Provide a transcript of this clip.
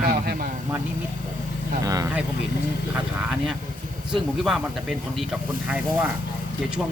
ให้มา มานิมิตผม ให้ผมเห็นคาถาอันเนี้ยซึ่งผมคิดว่ามันจะเป็นผลดีกับคนไทยเพราะว่าเดี๋ยวช่วง